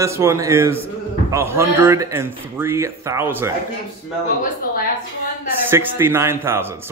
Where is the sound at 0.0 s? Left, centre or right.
Centre.